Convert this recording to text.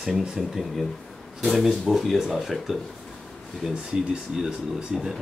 Same thing again. So that means both ears are affected. You can see this ears, you see that.